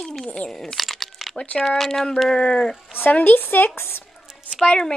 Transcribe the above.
Beans, which are number 76, Spider-Man.